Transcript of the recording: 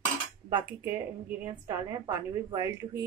बाकी के इंग्रेडिएंट्स डाले हैं। पानी भी बॉइल्ड हुई।